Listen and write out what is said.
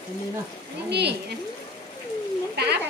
Mimi.